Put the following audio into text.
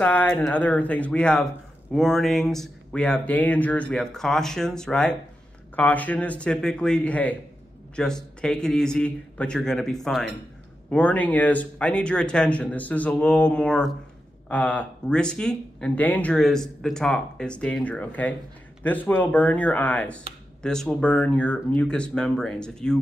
And other things, we have warnings, we have dangers, we have cautions, right? Caution is typically, hey, just take it easy, but you're gonna be fine. Warning is, I need your attention. This is a little more risky, and danger is the top, is danger, okay? This will burn your eyes. This will burn your mucous membranes. If you